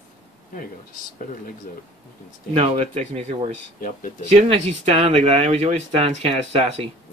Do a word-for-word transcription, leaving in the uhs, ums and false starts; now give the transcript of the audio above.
There you go. Just spread her legs out. You can stand. No, that, that makes it worse. Yep, it did. She doesn't actually stand like that. Anyways, she always stands kind of sassy.